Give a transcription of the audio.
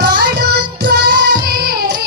പടുത്വമേറിയ.